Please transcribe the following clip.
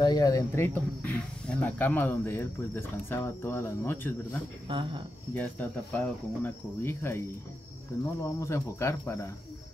Ahí adentrito, en la cama donde él pues descansaba todas las noches, ¿verdad? Ajá. Ya está tapado con una cobija y pues no lo vamos a enfocar para